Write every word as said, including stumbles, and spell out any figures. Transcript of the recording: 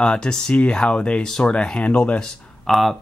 uh, to see how they sort of handle this. Uh,